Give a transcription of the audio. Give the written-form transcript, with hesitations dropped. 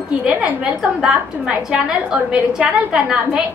Kiran and welcome back to my channel. और मेरे channel का नाम है।